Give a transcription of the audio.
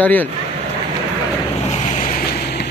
ريال.